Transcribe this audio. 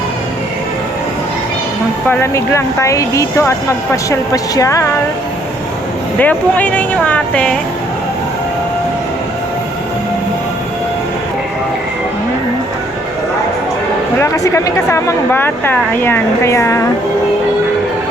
Magpalamig lang tayo dito at magpasyal-pasyal. Daya po ngayon na inyo, ate. Ayan. Wala kasi kaming kasamang bata. Ayan, kaya.